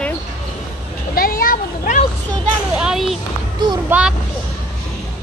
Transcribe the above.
Un tad jābūt braukt un arī tur batu.